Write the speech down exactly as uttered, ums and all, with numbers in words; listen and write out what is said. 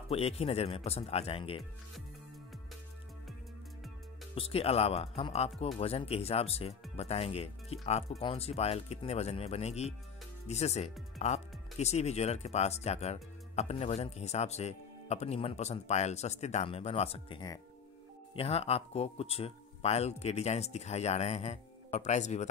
आपको एक ही नज़र में पसंद आ जाएंगे। उसके अलावा हम आपको वज़न के हिसाब से बताएंगे कि आपको कौन सी पायल कितने वज़न में बनेगी, जिससे आप किसी भी ज्वेलर के पास जाकर अपने वज़न के हिसाब से अपनी मनपसंद पायल सस्ते दाम में बनवा सकते हैं। यहाँ आपको कुछ पायल के डिजाइन्स दिखाए जा रहे हैं और प्राइस भी बता।